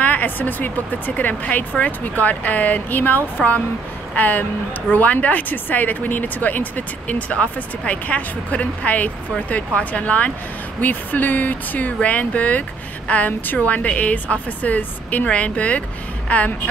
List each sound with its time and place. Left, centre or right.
0.0 s a woman's voice: left